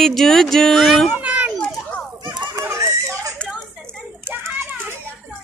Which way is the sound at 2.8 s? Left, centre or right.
Right.